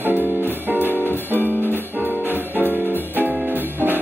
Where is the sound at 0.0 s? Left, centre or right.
Right.